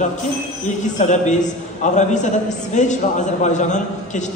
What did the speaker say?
Ki, ilk hissədə biz Avroviziyada İsveç və Azərbaycanın keçdiyi.